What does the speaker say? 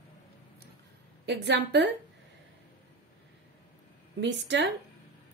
Example, Mr.